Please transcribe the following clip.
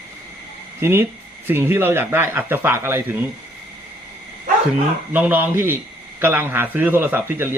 ทีนี้สิ่งที่เราอยากได้อาจจะฝากอะไรถึงน้องๆที่กำลังหาซื้อโทรศัพท์ที่จะเรียน